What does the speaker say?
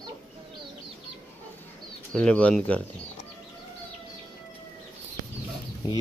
पहले बंद कर दी।